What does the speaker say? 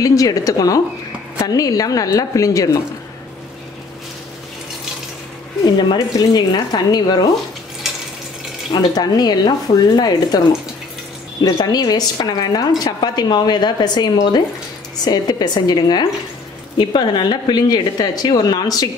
பிழிஞ்சு எடுத்துக்கணும். தண்ணி இல்லாமல் நல்லா பிழிஞ்சிடணும். இந்த மாதிரி பிழிஞ்சிங்கன்னா தண்ணி வரும். அந்த தண்ணி எல்லாம் ஃபுல்லாக எடுத்துடணும். இந்த தண்ணியை வேஸ்ட் பண்ண வேண்டாம். சப்பாத்தி மாவு ஏதாவது பிசையும் போது சேர்த்து பிசைஞ்சிடுங்க. இப்போ அதை நல்லா பிழிஞ்சு எடுத்தாச்சு. ஒரு நான்ஸ்டிக்